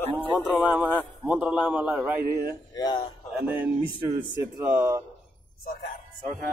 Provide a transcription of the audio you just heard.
Mantra Lama, Mantra Lama right here. Yeah. And then Mr. Setra Sarkar. Sarkar.